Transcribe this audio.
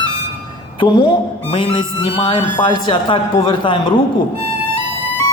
Тому ми не знімаємо пальці, а так повертаємо руку.